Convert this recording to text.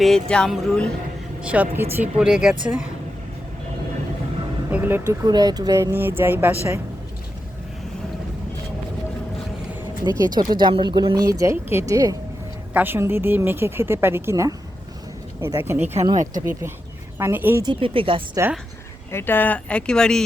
জামরুল সব কিছুই পড়ে গেছে। এগুলো একটু কুড়ায় টুড়ায় নিয়ে যাই বাসায়। দেখি ছোট জামরুলগুলো নিয়ে যাই, কেটে কাসুন্দি দিয়ে মেখে খেতে পারি কি না। এই দেখেন এখানেও একটা পেঁপে, মানে এই যে পেঁপে গাছটা, এটা একেবারেই।